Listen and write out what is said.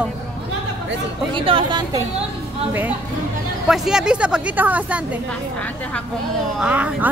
Poquito, bastante. Ve. Pues sí, has visto poquito o bastante. Bastante, como. Ah,